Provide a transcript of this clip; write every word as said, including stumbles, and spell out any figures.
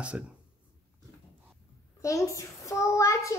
Acid. Thanks for watching.